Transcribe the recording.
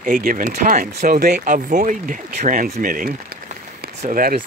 a given time. So they avoid transmitting. So that is